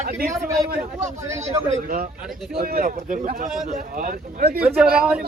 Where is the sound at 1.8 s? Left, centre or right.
Right.